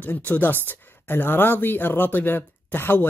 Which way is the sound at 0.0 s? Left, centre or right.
Left.